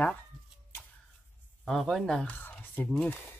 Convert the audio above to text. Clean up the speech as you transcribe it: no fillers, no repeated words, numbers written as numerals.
Un renard, c'est mieux.